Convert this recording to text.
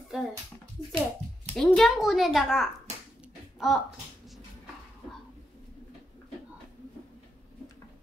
이제 냉장고에다가.